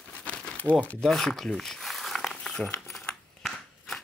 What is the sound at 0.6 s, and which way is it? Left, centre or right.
Speech, right.